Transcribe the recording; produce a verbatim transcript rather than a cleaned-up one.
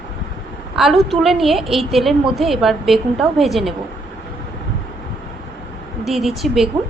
আলু তুলে নিয়ে এই তেলের মধ্যে এবার বেগুনটাও ভেজে নেব। দিয়ে দিচ্ছি বেগুন।